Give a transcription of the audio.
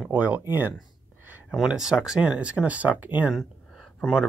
Oil in. And when it sucks in, it's going to suck in from whatever.